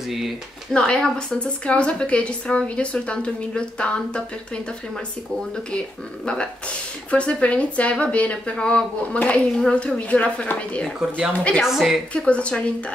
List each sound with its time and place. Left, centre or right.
0.7 s a woman's voice: centre
5.7 s a woman's voice: centre
11.0 s speech: centre
11.3 s a woman's voice: centre
11.6 s a woman's voice: centre
12.1 s a woman's voice: centre